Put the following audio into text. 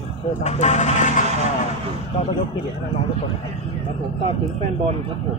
เพิ่มมากขึ้น ก็ต้องยกเครดิตให้น้องๆทุกคนนะครับ ครับผมฝากถึงแฟนบอลครับผม